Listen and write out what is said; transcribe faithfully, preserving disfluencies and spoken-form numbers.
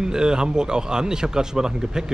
In äh, Hamburg auch an. Ich habe gerade schon mal nach dem Gepäck